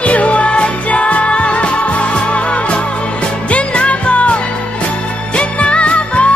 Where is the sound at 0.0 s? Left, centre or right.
Left.